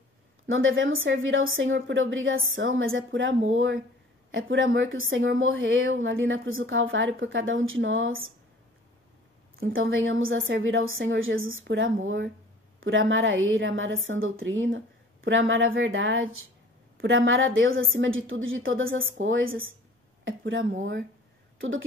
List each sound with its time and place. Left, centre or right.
0.5 s a woman's voice: right
9.8 s a woman's voice: right